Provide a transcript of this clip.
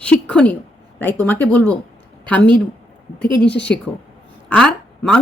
শিক্ষণীয়। তাই তোমাকে বলবো, ঠাম্মির থেকে জিনিসটা শেখো। আর।